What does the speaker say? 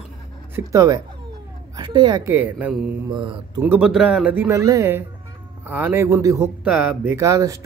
ಸಿಗ್ತವೆ. ಅಷ್ಟೇ ಯಾಕೆ, ನಮ್ಮ ತುಂಗಭದ್ರಾ ನದಿನಲ್ಲೇ ಆನೆಗುಂದಿ ಹೋಗ್ತಾ ಬೇಕಾದಷ್ಟು.